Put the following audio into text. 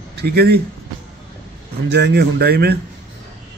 ठीक है जी, हम जाएंगे हुंडई में।